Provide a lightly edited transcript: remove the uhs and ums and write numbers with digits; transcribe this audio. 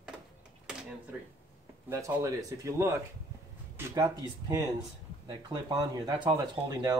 and 3. And that's all it is. If you look, you've got these pins that clip on here. That's all that's holding down.